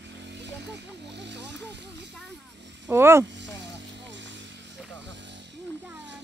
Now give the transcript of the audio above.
Ủa.